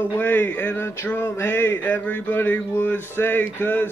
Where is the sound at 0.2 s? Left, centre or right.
Left.